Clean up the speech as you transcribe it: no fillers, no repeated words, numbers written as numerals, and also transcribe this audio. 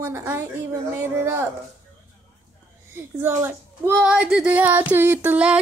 When I even made it up. He's all like, why did they have to eat the last?